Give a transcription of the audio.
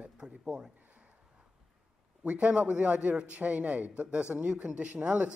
Pretty boring. We came up with the idea of chain aid, that there's a new conditionality.